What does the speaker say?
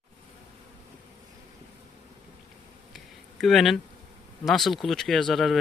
Güvenin nasıl kuluçkaya zarar